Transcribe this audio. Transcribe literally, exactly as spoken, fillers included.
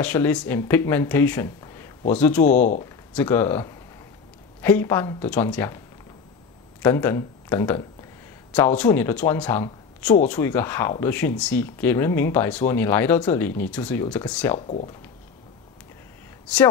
Specialist in pigmentation，我是做这个黑斑的专家，等等等等，找出你的专长，做出一个好的讯息，给人明白说你来到这里，你就是有这个效果。效。